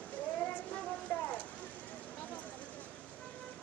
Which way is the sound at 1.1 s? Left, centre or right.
Left.